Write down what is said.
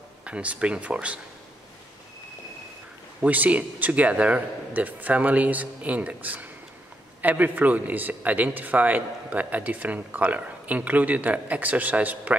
and spring force. We see together the family's index. Every fluid is identified by a different color, including the exercise pressure.